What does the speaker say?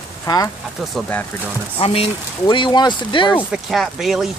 Huh? I feel so bad for doing this. I mean, what do you want us to do? Where's the cat, Bailey?